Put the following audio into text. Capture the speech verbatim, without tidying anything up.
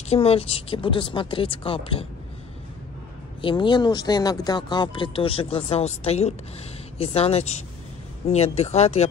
Мальчики, буду смотреть капли. И мне нужно иногда капли тоже, глаза устают и за ночь не отдыхают. Я